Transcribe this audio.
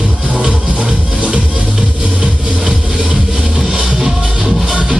(no speech)